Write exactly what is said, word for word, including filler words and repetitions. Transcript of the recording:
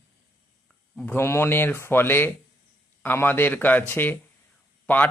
ভ্রমণের ফলে আমাদের কাছে।